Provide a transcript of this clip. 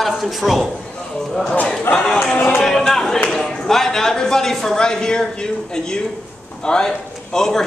Out of control. By the audience, okay? Not really. All right, now everybody from right here, you and you, all right, over.